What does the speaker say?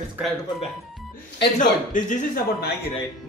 Subscribe for that. It's good. This is about Maggi, right?